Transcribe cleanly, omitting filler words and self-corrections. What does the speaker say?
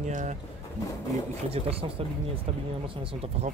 Ich ludzie też są stabilnie namocnione, są to fachowcy.